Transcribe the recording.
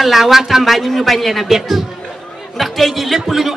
Allah waa Tamba ñun ñu bañ leen a bett, ndax tey jii lépp lu ñu.